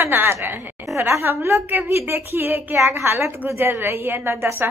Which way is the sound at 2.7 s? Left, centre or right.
Right.